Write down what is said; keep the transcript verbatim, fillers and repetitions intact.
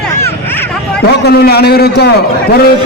Token உள்ள அனைவருக்கும் பொருள்.